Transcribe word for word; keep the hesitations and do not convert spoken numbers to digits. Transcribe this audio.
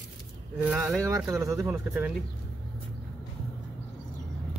La, la misma marca de los audífonos que te vendí.